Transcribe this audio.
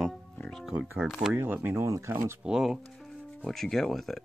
There's a code card for you. Let me know in the comments below what you get with it.